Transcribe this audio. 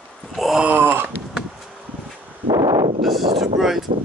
Whoa! This is too bright.